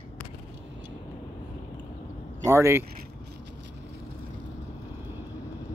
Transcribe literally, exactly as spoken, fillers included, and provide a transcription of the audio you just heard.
Marty.